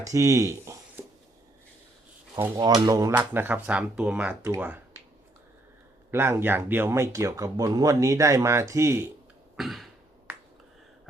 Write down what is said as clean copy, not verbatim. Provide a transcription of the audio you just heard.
ที่ ของอนงลักษณ์นะครับ3ตัวมาตัว ล่างอย่างเดียวไม่เกี่ยวกับบนงวดนี้ได้มาที่